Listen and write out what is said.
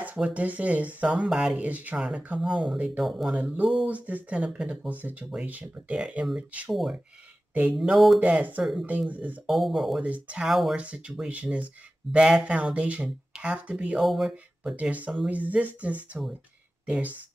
That's what this is. Somebody is trying to come home. They don't want to lose this Ten of Pentacles situation, but they're immature. They know that certain things is over, or this tower situation is bad foundation, have to be over, but there's some resistance to it. They're